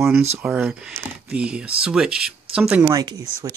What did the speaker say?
Ones are the Switch, something like a Switch.